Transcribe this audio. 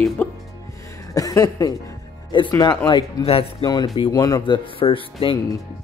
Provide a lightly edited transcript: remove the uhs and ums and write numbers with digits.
It's not like that's going to be one of the first things.